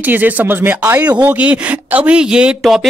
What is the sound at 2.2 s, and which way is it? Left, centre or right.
Speech, centre.